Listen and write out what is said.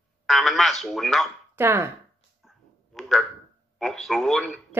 มันมา 0 เนาะ จ้า 0 กับ 60 จ